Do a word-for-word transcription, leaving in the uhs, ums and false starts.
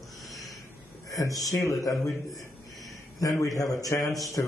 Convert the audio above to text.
and seal it, and we'd, then we'd have a chance to.